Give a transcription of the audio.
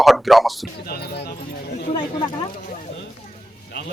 గ్రామస్తులు.